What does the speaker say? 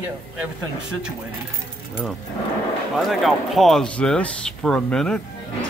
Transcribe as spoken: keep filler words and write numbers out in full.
Get everything situated. Yeah. I think I'll pause this for a minute.